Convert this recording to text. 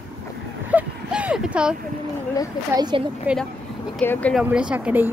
Estaba haciendo en inglés que estaba diciendo espera y creo que el hombre se ha creído.